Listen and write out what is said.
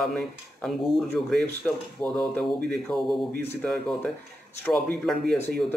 आपने अंगूर जो ग्रेप्स का पौधा होता है वो भी देखा होगा, वो भी इसी तरह का होता है। स्ट्रॉबेरी प्लांट भी ऐसे ही होता है।